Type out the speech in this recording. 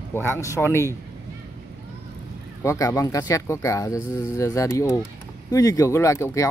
Của hãng Sony. Có cả băng cassette, có cả radio, cứ như kiểu cái loại kẹo kéo.